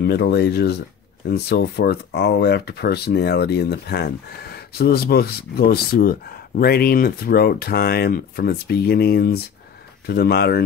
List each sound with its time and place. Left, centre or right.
0.0 s speech: left